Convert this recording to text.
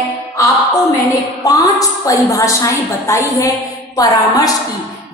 आपको मैंने 5 परिभाषाएं बताई है परामर्श की।